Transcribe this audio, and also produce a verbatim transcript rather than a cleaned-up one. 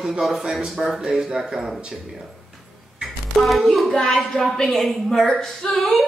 You can go to famous birthdays dot com and check me out. Are you guys dropping any merch soon?